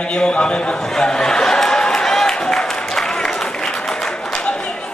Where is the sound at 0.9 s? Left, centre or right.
Centre.